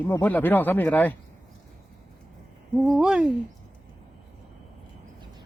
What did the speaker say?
กินบ่เบิดแล้วพี่น้องซ้ำนี่ก็ได้ โอ้ย